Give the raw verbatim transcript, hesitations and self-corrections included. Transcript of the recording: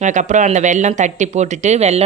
அதுக்கப்புறம் அந்த வெல்லம் தட்டி போட்டுட்டு வெல்லம்.